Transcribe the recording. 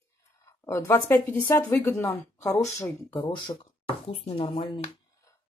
25,50 выгодно. Хороший горошек. Вкусный, нормальный.